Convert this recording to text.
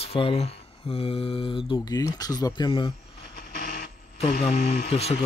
Fal długi. Czy złapiemy program pierwszego